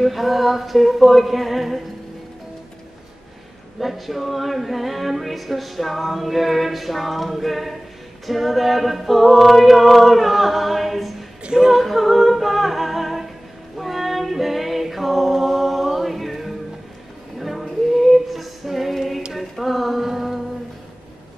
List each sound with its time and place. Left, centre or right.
0.0 s music: centre
3.8 s music: centre
11.4 s speech: centre
11.8 s humming: centre
13.7 s a capella: centre
17.4 s female singing: centre
19.3 s a sound: centre